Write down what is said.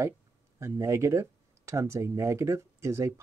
A negative times a negative is a